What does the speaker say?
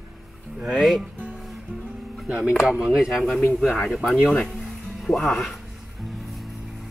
Đấy. Rồi mình cho mọi người xem coi mình vừa hái được bao nhiêu này. Wow.